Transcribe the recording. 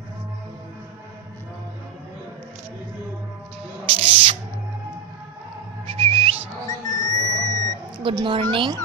Good morning.